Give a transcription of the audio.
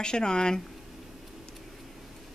Brush it on.